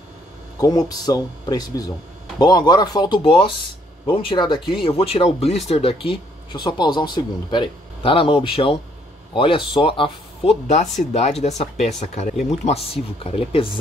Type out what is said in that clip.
Como opção para esse Bison. Bom, agora falta o boss. Vamos tirar daqui. Eu vou tirar o blister daqui. Deixa eu só pausar um segundo, pera aí. Tá na mão, bichão. Olha só a fodacidade dessa peça, cara. Ele é muito massivo, cara. Ele é pesado.